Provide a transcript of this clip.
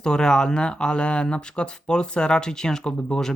To realne, ale na przykład w Polsce raczej ciężko by było, żeby